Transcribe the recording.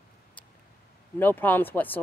No problems whatsoever.